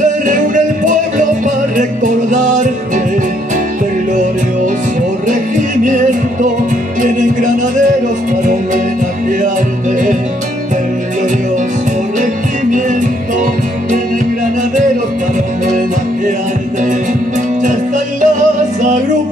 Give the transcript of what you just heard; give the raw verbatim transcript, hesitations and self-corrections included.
Se reúne el pueblo para recordarte del glorioso regimiento. Vienen granaderos para homenajearte. Del glorioso regimiento vienen granaderos para homenajearte. Ya están las agrupaciones.